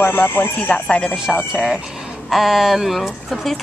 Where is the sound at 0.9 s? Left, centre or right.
Centre.